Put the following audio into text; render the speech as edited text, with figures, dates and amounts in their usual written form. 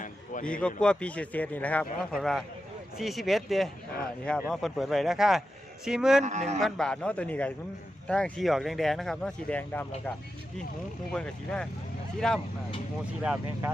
ปีก็กลัวาปีเศษๆนี่แหละครับเอาเพิ่นว่า41เด้นี่ครับเอาเพิ่นเปิดไว้ราคา41,000 บาทเนาะตัวนี้ก็มันทางสีออกแดงๆนะครับเนาะสีแดงดำแล้วก็นี่หูเพิ่นก็สีหน้าสีดำหูสีดำแข้งขา